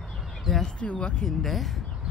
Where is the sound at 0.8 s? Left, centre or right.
Left.